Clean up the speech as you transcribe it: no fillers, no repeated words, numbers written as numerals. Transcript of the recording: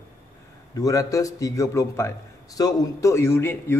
234. So untuk unit